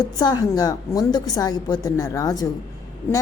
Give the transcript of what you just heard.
ఉత్సాహంగా ముందుకు సాగిపోతున్న రాజు.